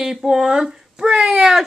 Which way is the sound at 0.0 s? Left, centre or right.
Centre.